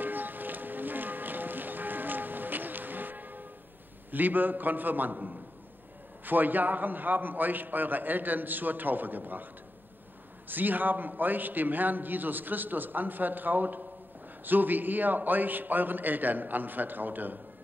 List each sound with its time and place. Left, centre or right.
0.0 s music: right
4.1 s a man's voice: right
10.5 s a man's voice: right